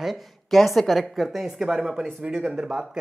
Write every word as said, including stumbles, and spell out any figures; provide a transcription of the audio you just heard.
है, कैसे करेक्ट करते हैं, इसके बारे में अपन इस वीडियो के अंदर बात करें।